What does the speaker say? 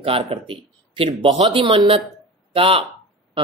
करती। फिर बहुत ही मन्नत का।